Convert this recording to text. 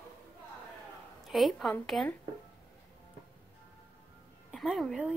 Hey, pumpkin. Am I really?